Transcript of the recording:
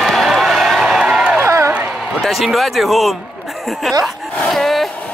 Utashindwaje home?